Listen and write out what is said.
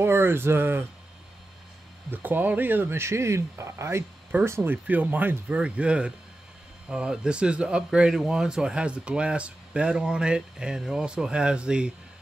Far as the quality of the machine, I personally feel mine's very good. This is the upgraded one, so it has the glass bed on it, and it also has the